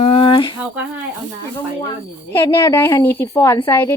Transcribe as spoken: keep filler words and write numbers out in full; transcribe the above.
เขาก็ให้เอาน้ำไปแล้วนี่ เฮ็ดแนวใดฮันนี่สิฟ้อนใส่ได้.